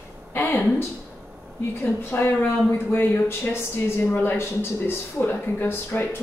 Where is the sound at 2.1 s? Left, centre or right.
Left.